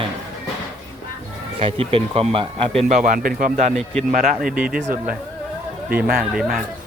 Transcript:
ใครที่เป็นเบาหวานเป็นความดันนี่กินมะระนี่ดีที่สุดเลย ดีมากดีมาก